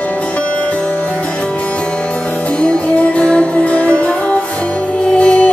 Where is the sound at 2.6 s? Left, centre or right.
Left.